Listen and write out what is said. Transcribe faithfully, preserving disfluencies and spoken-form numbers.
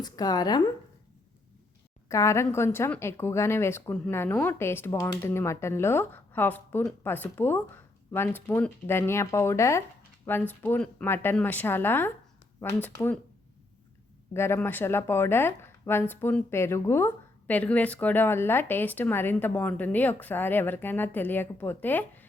కారం. కారం కొంచెం ఎక్కువగానే వేసుకుంటున్నాను, టేస్ట్ బాగుంటుంది మటన్లో. హాఫ్ స్పూన్ పసుపు, వన్ స్పూన్ ధనియా powder, one spoon mutton masala, one spoon garam masala powder, one spoon పెరుగు. పెరుగు వేసుకోవడం వల్ల టేస్ట్ మరింత బాగుంటుంది. ఒకసారి ఎవరికైనా తెలియకపోతే.